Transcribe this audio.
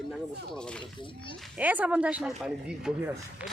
এ সাবান যাস না। পানি ডিপ গভীর আছে।